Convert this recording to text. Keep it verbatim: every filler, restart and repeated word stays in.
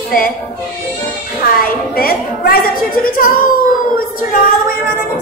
Fifth, high fifth. Rise up to your tippy toes. Turn all the way around on your